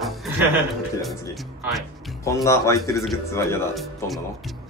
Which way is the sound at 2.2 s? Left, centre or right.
Centre.